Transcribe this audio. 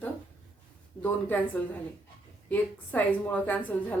दोन कॅन्सल झाले, एक साईजमुळं कॅन्सल झाला.